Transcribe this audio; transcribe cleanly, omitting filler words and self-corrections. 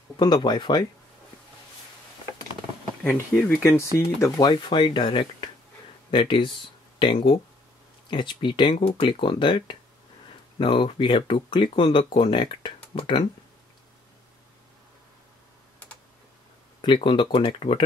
Open the Wi-Fi, and here we can see the Wi-Fi Direct, that is Tango, HP Tango. Click on that. Now we have to click on the connect button. Click on the connect button.